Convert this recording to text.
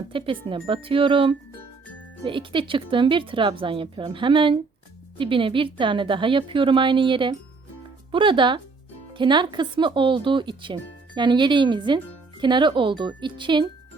Tepesine batıyorum ve iki de çıktığım bir trabzan yapıyorum. Hemen dibine bir tane daha yapıyorum aynı yere. Burada kenar kısmı olduğu için, yani yeleğimizin kenarı olduğu için.